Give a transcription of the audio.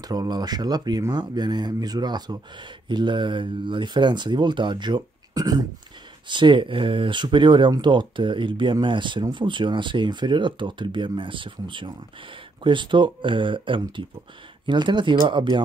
Controlla la cella prima, viene misurato la differenza di voltaggio. Se superiore a un tot il BMS non funziona, se inferiore a tot il BMS funziona. Questo è un tipo. In alternativa abbiamo